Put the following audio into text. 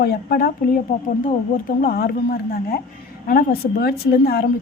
எப்படா புலியை பார்ப்போம்னு தான் ஒவ்வொருத்தவங்களும் ஆர்வமாக இருந்தாங்க. ஆனால் ஃபஸ்ட்டு பேர்ட்ஸ்லேருந்து.